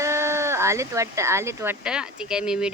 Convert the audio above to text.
आलेत वाटतं, आलेत वाटतं. ती काय मी.